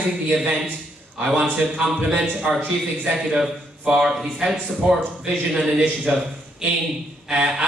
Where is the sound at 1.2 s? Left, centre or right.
Centre.